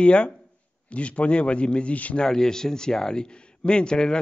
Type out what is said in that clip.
Disponeva di medicinali essenziali, mentre la.